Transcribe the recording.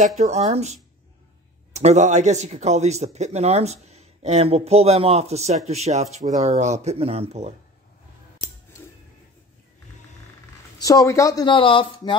Sector arms, or I guess you could call these the pitman arms, and we'll pull them off the sector shafts with our pitman arm puller. So we got the nut off. Now